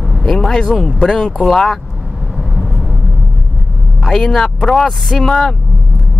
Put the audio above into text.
Tem mais um branco lá. Aí na próxima.